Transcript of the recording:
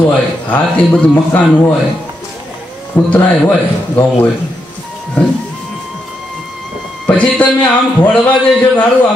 હોય, હાથ એ બધું મકાન હોય, કૂતરાય હોય, ઘઉં હોય. પછી તમે આમ ખોળવા જશો, સારું.